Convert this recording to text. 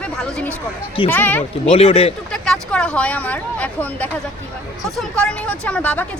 ভালো জিনিস করে। কি হ্যাঁ, কি বলিউডে? টুকটাক কাজ করা হয় আমার, এখন দেখা যাক কি হয়। প্রথম করণীয় হচ্ছে আমার বাবাকে।